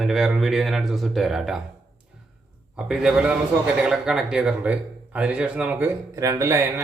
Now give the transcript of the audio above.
അതിന്റെ വേറൊരു വീഡിയോ ഞാൻ അടുത്ത ദിവസം ഇട്ട് തരാം കേട്ടോ. അപ്പോൾ ഇതേപോലെ നമ്മൾ സോക്കറ്റുകളൊക്കെ കണക്ട് ചെയ്തിട്ടുണ്ട്. അതിനുശേഷം നമുക്ക് രണ്ട് ലൈൻ.